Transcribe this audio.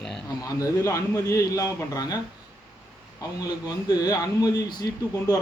ஆமாம், அந்த இதில் அனுமதியே இல்லாமல் பண்ணுறாங்க. அவங்களுக்கு வந்து அனுமதி சீட்டு கொண்டு வர.